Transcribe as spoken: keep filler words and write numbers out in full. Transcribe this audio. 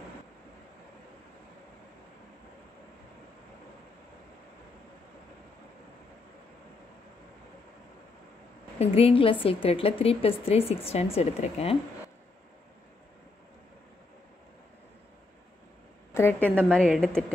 Green colour silk த்ரெட்டில் three plus three six strands எடுத்திருக்கேன். Thread இந்த மாதிரி எடுத்துட்டு.